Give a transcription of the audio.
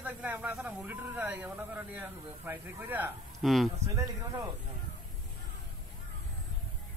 আমরা আছে না মুরগি টুরগি মনে করো নিয়ে ফ্রাই ট্রাই কইরা। চলে লিখে।